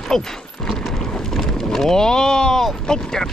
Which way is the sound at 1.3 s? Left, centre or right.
Centre.